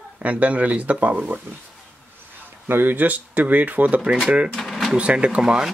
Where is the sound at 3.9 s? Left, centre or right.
Right.